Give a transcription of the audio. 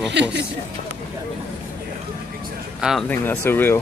Ojos. I don't think that's a real.